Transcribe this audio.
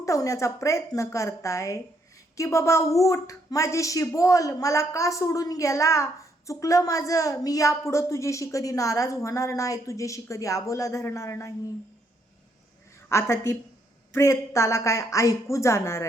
उठवण्याचा प्रयत्न करताय की बाबा उठ, माझ्याशी बोल, मला का सोडून गेला, चुकलं माझं, मी यापुढं तुझ्याशी कधी नाराज होणार नाही, तुझ्याशी कधी आबोला धरणार नाही. आता ती प्रेताला काय ऐकू जाणार आहे?